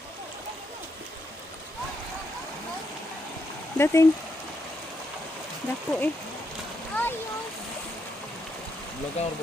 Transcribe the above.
Dating. Dako eh.